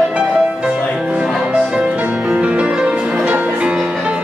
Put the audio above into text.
It's like.